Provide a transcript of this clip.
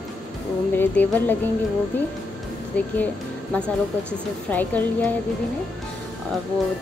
वो मेरे देवर लगेंगे वो भी। तो देखिए मसालों को अच्छे से फ्राई कर लिया है दीदी ने और वो।